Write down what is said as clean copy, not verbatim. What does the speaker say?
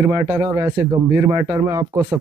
Matter है और ऐसे गंभीर मैटर में आपको।